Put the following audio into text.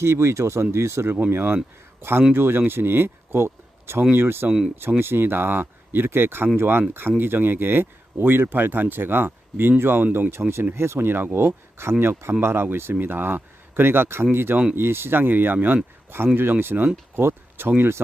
TV조선 뉴스를 보면 광주 정신이 곧 정율성 정신이다 이렇게 강조한 강기정에게 5.18 단체가 민주화운동 정신 훼손이라고 강력 반발하고 있습니다. 그러니까 강기정 이 시장에 의하면 광주 정신은 곧 정율성